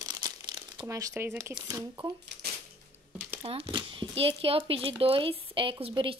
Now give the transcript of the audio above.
Com mais 3 aqui, 5. Tá? E aqui, ó, eu pedi dois com os.